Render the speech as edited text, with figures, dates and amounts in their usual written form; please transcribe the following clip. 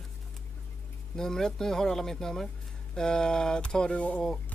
Numret, nu har alla mitt nummer. Tar du och